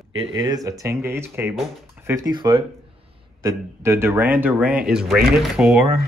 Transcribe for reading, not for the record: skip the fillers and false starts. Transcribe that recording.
It is a 10 gauge cable, 50 foot. The Duran Duran is rated for